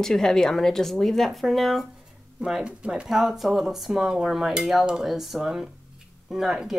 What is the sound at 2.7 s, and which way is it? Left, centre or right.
Dishes, centre.